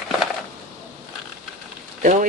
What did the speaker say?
Então,